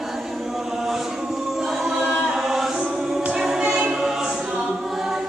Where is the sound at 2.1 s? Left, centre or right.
Centre.